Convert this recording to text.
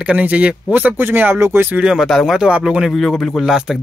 करनी चाहिए, वो सब कुछ मैं आप लोग को इस वीडियो में बता दूंगा। तो आप लोगों ने वीडियो को बिल्कुल लास्ट तक।